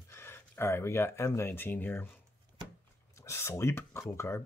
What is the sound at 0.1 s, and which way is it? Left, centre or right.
Speech, left.